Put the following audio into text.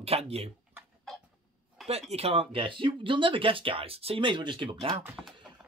Can you? Bet you can't guess. You'll never guess, guys. So you may as well just give up now.